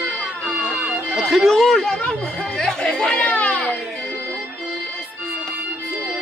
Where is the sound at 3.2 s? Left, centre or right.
Left.